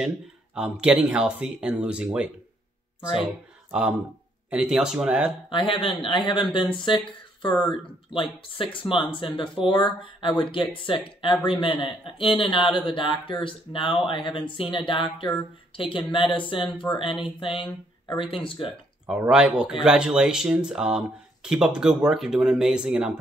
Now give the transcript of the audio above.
Getting healthy and losing weight. Right. So, anything else you want to add? I haven't been sick for like 6 months, and before I would get sick every minute, in and out of the doctors. Now I haven't seen a doctor, taken medicine for anything. Everything's good. All right. Well, congratulations. Keep up the good work. You're doing amazing, and I'm